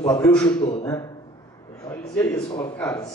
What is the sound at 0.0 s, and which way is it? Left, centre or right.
Speech, centre.